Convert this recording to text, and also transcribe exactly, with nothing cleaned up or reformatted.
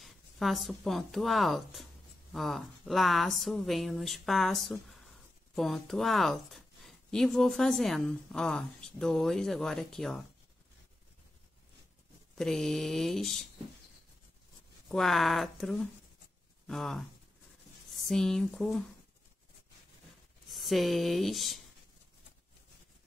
Faço ponto alto, ó, laço, venho no espaço, ponto alto. E vou fazendo, ó, dois, agora aqui, ó, três, quatro, ó, cinco, seis.